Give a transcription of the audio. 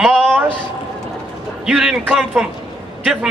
Mars. You didn't come from different.